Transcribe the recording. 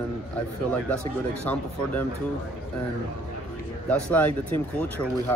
And I feel like that's a good example for them too. And that's like the team culture we have.